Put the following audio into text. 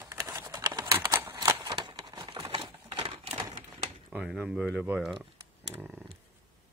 Aynen böyle bayağı.